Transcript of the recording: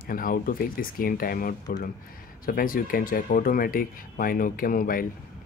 And how to fix screen timeout problem. So friends, you can check automatic My Nokia mobile.